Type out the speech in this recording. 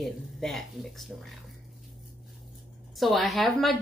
Get that mixed around. So I have my